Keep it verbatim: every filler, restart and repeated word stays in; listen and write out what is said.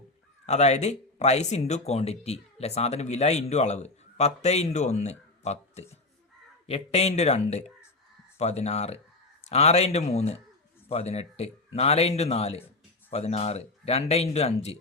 അതായത് price into quantity അല്ലെ, സാധന വില ഇൻറ്റു അളവ്. പത്ത് ഇൻറ്റു ഒന്ന് പത്ത്, എട്ട് ഇൻറ്റു രണ്ട് പതിനാറ്, ആറ് ഇൻറ്റു മൂന്ന് പതിനെട്ട്, നാല് ഇൻറ്റു നാല് പതിനാറ്, രണ്ട് ഇൻറ്റു അഞ്ച്.